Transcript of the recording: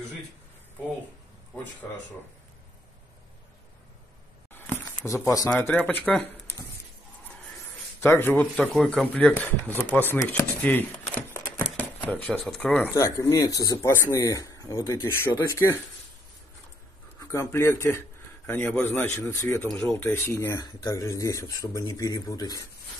Жить пол очень хорошо. Запасная тряпочка. Также вот такой комплект запасных частей. Так, сейчас открою. Так, имеются запасные вот эти щеточки в комплекте. Они обозначены цветом желтая, синяя. И также здесь, вот, чтобы не перепутать.